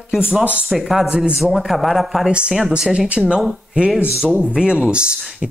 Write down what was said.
Que os nossos pecados eles vão acabar aparecendo se a gente não resolvê-los.